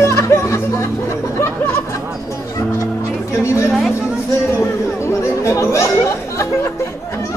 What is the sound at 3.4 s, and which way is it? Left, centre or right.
Chatter, left.